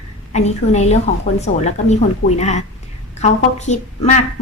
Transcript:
อันนี้คือในเรื่องของคนโสดแล้วก็มีคนคุยนะคะ เขาก็คิดมาก